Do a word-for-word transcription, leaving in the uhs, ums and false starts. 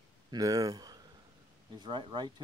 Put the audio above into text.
No. He's right, right to.